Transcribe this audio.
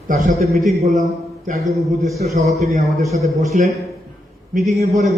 তার সাথে মিটিং করলাম, চারজন উপদেষ্টা সহ তিনি আমাদের সাথে বসলেন। মিটিংয়ের পরে।